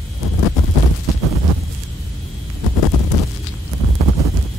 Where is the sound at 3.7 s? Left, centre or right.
Right.